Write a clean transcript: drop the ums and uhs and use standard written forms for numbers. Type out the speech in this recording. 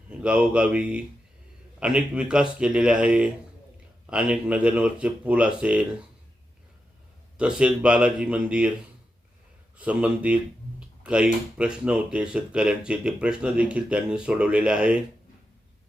गावोगावी अनेक विकास केलेले आहे. अनेक नद्यांवरचे पूल असेल, तसेच बालाजी मंदिर संबंधित काही प्रश्न होते शेतकऱ्यांचे, ते प्रश्न देखील त्यांनी सोडवलेले आहे.